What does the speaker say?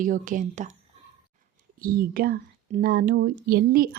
ಅಂತ. ಈಗ ನಾನು ಎಲ್ಲಿ.